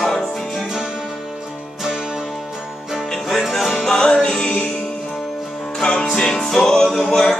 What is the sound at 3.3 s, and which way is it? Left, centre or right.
Music, centre.